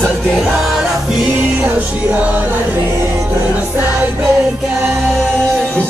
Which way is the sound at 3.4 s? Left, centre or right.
Centre.